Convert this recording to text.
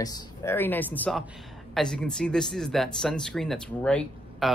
Very nice and soft. As you can see, this is that sunscreen that's right.